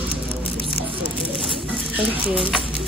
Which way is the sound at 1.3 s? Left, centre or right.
Centre.